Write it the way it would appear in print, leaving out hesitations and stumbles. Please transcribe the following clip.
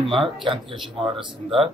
Kent yaşamı arasında.